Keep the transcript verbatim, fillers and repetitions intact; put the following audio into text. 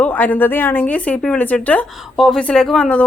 അരുന്ധതിയാണെങ്കിൽ C P വിളിച്ചിട്ട് ഓഫീസിലേക്ക് വന്നത്.